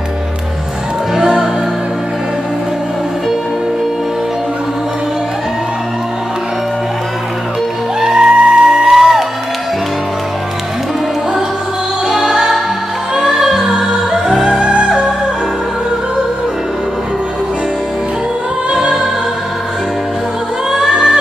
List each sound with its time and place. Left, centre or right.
1.1 s music: centre
8.0 s music: centre
12.1 s music: centre
18.7 s music: right
20.7 s music: centre